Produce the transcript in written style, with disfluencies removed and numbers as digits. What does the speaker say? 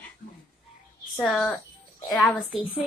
So I was decent.